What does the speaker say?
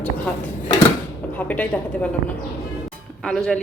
ভাত ভাপেটাই দেখাতে পারলাম না। আলো জ্বালিয়ে।